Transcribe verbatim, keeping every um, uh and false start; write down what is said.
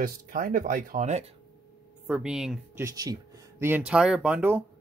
Just kind of iconic for being just cheap. The entire bundle.